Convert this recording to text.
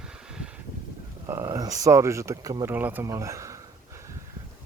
Sorry, że tak kamerą latam, ale.